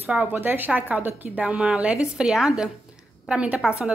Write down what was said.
Pessoal, vou deixar a calda aqui dar uma leve esfriada pra mim tá passando.